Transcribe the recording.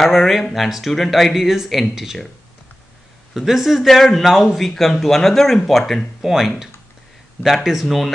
Array and student ID is integer. So this is there. Now we come to another important point that is known